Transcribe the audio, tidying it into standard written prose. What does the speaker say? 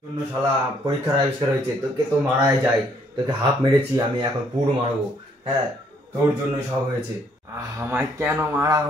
জন্য শালা পরীক্ষার আবিষ্কার হয়েছে, তোকে তো মারাই যায়, তোকে হাফ মেরেছি আমি, এখন পুরো মারবো। হ্যাঁ, তোর জন্য সব হয়েছে। আমায় কেন মারা?